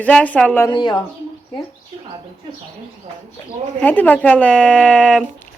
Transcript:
Güzel sallanıyor. Gel. Hadi bakalım.